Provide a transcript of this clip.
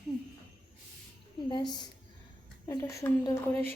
ব্যাস, এটা সুন্দর করে।